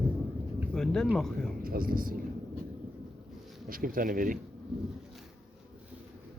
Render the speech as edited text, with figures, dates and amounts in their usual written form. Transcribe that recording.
Önden mi akıyor? Fazlasıyla. Başka bir tane vereyim.